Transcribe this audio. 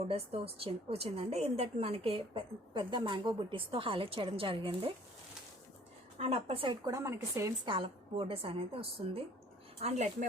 బోర్డర్స్తో వచ్చిందండి. In that మనకి పెద్ద మ్యాంగో బుట్టీస్తో హైలైట్ చేయడం జరిగింది. And upper side కూడా మనకి same scallop borders అనేది వస్తుంది. And let me